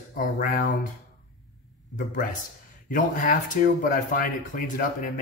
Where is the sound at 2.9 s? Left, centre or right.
Left.